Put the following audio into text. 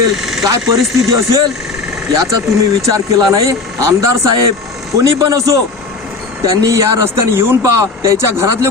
काय परिस्थिती असेल याचा तुम्ही विचार केला नाही. आमदार साहेब कोणी पण असो, त्यांनी या रस्त्याने येऊन पहा, त्याच्या घरातले.